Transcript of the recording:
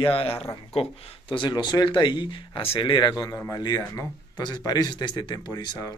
Ya arrancó. Entonces lo suelta y acelera con normalidad, ¿no? Entonces para eso está este temporizador.